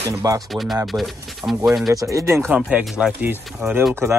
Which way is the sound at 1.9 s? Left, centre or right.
Right.